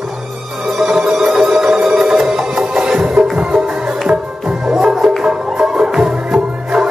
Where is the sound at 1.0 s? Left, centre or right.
Centre.